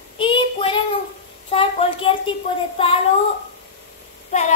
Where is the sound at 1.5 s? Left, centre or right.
Centre.